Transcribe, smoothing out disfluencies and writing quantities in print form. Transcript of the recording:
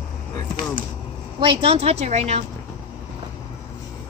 Wait, don't touch it right now.